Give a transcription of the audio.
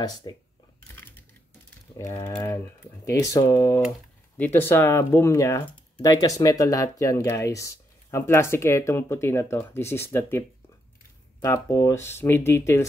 Plastic. Yan. Okay, so dito sa boom niya, diecast metal lahat yan, guys. Ang plastic ay itong puti na to. This is the tip. Tapos may details.